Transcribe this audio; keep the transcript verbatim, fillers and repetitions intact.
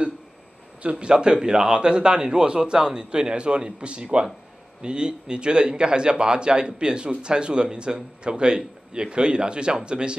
就比较特别了哈。但是当然你如果说这样，你对你来说你不习惯，你你觉得应该还是要把它加一个变数参数的名称，可不可以？也可以啦，就像我们这边写。